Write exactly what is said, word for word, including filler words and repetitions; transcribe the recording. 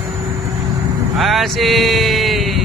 Ah, si.